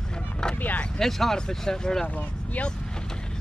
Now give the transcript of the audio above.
It'll be all right. It's hot if it's sitting there that long. Yep.